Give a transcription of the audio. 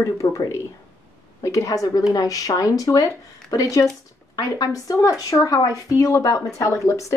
Duper pretty. Like, it has a really nice shine to it, but it just, I'm still not sure how I feel about metallic lipstick.